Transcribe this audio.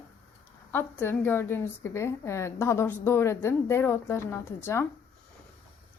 Attığım gördüğünüz gibi, daha doğrusu doğradım dereotlarını atacağım.